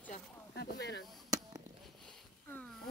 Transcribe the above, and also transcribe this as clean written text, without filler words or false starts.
Bumerang.